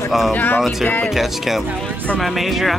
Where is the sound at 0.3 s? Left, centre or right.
Left.